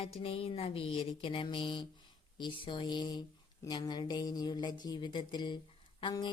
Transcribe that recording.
എല്ലാറ്റിനെയും നവീകരിക്കണമേ. ഈശോയെ, ഞങ്ങളുടെ ഇനിയുള്ള ജീവിതത്തിൽ അങ്ങ്.